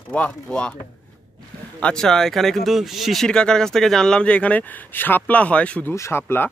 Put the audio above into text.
বাহ বাহ। আচ্ছা, এখানে কিন্তু শিশির কাকার কাছ থেকে জানলাম যে এখানে শাপলা হয়, শুধু শাপলা।